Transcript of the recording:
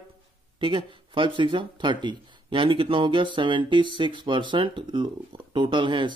ठीक है, 5 6 30, यानी कितना हो गया 76% टोटल है।